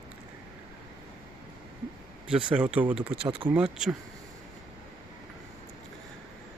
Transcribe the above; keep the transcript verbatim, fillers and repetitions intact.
Вже все готово до початку матчу.